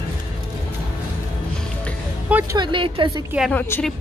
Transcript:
Hogy létezik ilyen, hogy Sri.